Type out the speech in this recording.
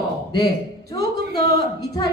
네, 조금 더.